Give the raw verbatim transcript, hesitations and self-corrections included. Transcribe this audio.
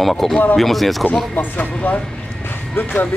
Mal gucken. Wir müssen jetzt gucken. Çok masrafı var. Lütfen.